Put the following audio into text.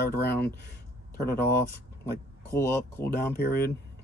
It around, turn it off, like cool up, cool down period.